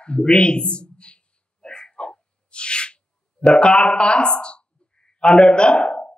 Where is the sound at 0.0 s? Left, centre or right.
Left.